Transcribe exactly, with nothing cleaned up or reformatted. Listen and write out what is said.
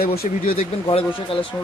বসে ভিডিও দেখবেন, ঘরে বসে কালেকশন।